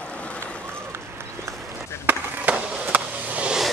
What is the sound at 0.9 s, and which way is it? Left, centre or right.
Run, right.